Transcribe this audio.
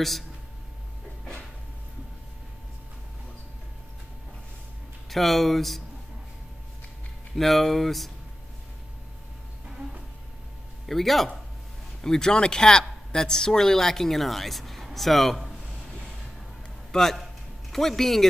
Toes, nose. Here we go. And we've drawn a cat that's sorely lacking in eyes. So, but point being